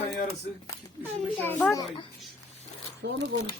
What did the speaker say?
Yarısı gitmiş, yarısı daha gitmiş. Sonra konuş.